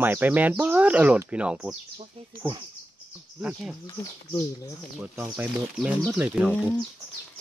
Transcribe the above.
ไม้ไปแม่นเบิดอรดพี่น้อง พุ้น พุ้น ลุยแล้ว เปิดตองไปเบิดแม่นเบิดเลยพี่น้อง พุ้น